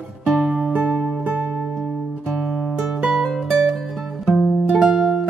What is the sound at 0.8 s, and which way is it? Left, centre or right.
Music, right.